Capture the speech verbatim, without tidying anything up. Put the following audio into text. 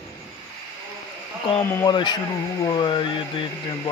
काम हमारा शुरू हुआ है, ये देखते हैं।